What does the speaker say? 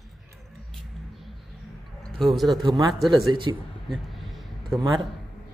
Thơm rất là thơm mát, rất là dễ chịu nhé. Thơm mát.